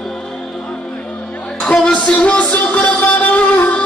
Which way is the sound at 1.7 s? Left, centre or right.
Left.